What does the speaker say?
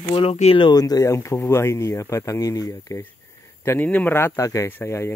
10 kilo untuk yang buah ini ya, batang ini ya guys. Dan ini merata guys, saya.